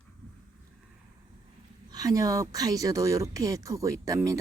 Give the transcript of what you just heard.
한엽 카이저도 이렇게 크고 있답니다.